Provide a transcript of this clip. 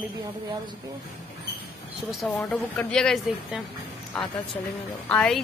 भी यहाँ पे तैयार हो चुकी है। सुबह सब ऑटो बुक कर दिया गाइस, देखते हैं आता चलेंगे। आई।